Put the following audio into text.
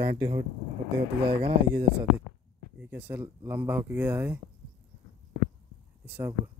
हो, होते होते जाएगा ना, ये जैसा देख, ये कैसे लंबा होके गया है ये सब।